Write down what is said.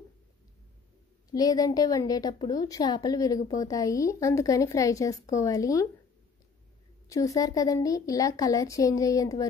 లేదంటే వండేటప్పుడు చేపలు విరిగిపోతాయి, అందుకని ఫ్రై చేసుకోవాలి. చూసారు కదండి, ఇలా కలర్ చేంజ్ అయ్యేంత వరకు.